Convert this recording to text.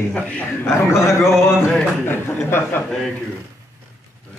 I'm gonna go on. Thank you. Thank you.